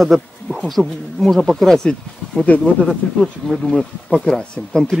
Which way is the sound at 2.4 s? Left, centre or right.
Left.